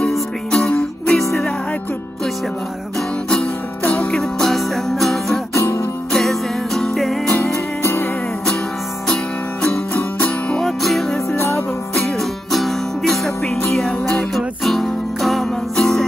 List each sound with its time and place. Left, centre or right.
0.5 s music: centre
3.8 s music: left
4.1 s music: centre
5.5 s music: left
6.1 s music: centre
7.8 s music: left
9.0 s music: centre
9.7 s music: left
10.2 s music: centre
10.8 s music: centre
11.3 s music: left
12.2 s music: centre